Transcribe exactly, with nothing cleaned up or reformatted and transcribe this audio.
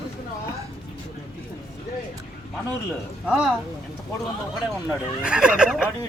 మన ఊర్లో ఎంత పొడుగు ఉందో ఒకడే ఉన్నాడు. వాడు.